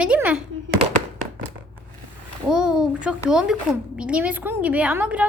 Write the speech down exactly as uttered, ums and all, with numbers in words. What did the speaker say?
Edeyim mi? Oo, bu çok yoğun bir kum. Bildiğimiz kum gibi ama biraz